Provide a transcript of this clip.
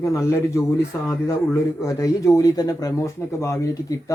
നല്ലൊരു ജോലി സാധ്യത ഉള്ളൊരു, ഈ ജോലി തന്നെ പ്രൊമോഷനൊക്കെ ഭാവിയിലേക്ക് കിട്ടാൻ.